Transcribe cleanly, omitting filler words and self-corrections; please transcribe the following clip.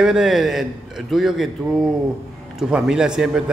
Chévere tuyo que tu familia siempre.